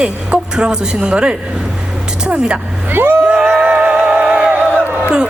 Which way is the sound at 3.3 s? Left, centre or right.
Right.